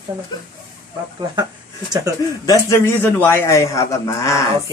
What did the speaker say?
Bakla. That's the reason why I have a mask.